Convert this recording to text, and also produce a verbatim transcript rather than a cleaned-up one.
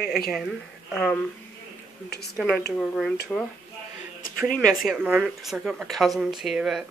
Again, um, I'm just gonna do a room tour. It's pretty messy at the moment because I got my cousins here, but.